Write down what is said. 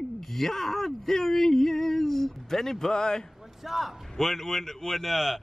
God, there he is. Benny boy. What's up? When